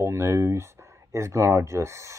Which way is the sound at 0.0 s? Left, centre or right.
Right.